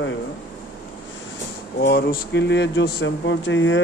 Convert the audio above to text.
और उसके लिए जो सैंपल चाहिए।